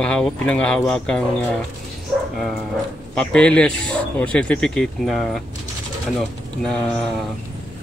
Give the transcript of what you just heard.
Pinangahawakang papeles or certificate na ano na.